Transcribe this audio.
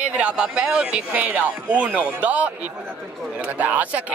Piedra, papel o tijera. 1, 2 y... ¿Pero qué te haces?